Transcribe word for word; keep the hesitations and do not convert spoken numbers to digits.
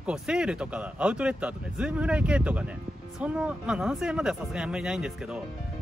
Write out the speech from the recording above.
こうセールとかアウトレットだとね、ズームフライ系統がね、その、まあ、ななせんえんまではさすがにあんまりないんですけど、